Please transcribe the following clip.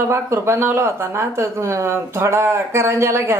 भाकूर बनवला होता ना, तर थोडा करंजाला घ्या.